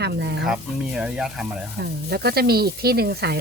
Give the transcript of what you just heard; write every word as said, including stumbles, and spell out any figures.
ธรรมแล้ว ครับมันมีอารยธรรมอะไรครับ เออแล้วก็จะมีอีกที่หนึ่งสาย